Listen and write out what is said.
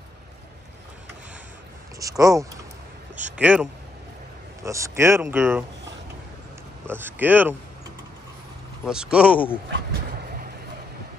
Let's go. Let's get them. Let's get them, girl. Let's get them. Let's go.